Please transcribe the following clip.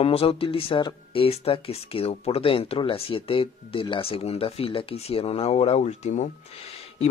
Vamos a utilizar esta que quedó por dentro, la 7 de la segunda fila que hicieron ahora último, y